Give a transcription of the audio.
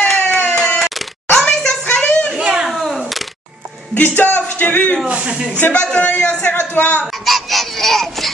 Oh mais ça se rallume. Christophe, je t'ai vu. C'est pas ton anniversaire à toi.